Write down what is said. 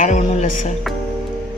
வேறு ஒன்றும் இல்லை சார்.